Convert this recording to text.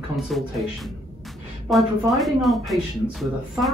Consultation. By providing our patients with a thorough